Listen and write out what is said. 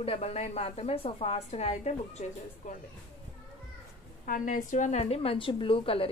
299 మాత్రమే. సో ఫాస్ట్గా అయితే బుక్ చేసేసుకోండి. And next one అండి, మంచి బ్లూ కలర్.